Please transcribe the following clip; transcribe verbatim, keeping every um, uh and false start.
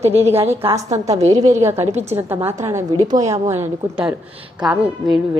తెలియదు కానీ కాస్తంత వేరువేరుగా కనిపించినంత మాత్రాన విడిపోయాము అని అనుకుంటారు. కానీ వీళ్ళు.